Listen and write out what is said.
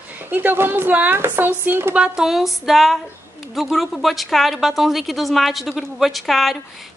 Então vamos lá, são 5 batons do Grupo Boticário, batons líquidos mate do Grupo Boticário.